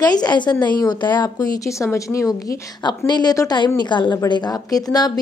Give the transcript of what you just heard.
Guys ऐसा नहीं होता है, आपको ये चीज़ समझनी होगी, अपने लिए तो टाइम निकालना पड़ेगा। आप कितना